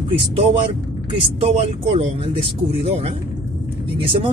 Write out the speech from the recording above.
Cristóbal Colón, el descubridor, ¿eh? En ese momento.